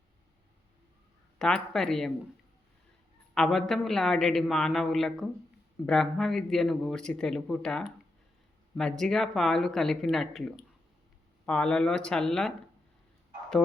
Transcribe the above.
తాత్పర్యము: అబద్ధములాడెడి మానవులకు బ్రహ్మ విద్యను గూర్చి తెలుపుట మజ్జిగ పాలు కలిపినట్లు. పాలలో చల్ల.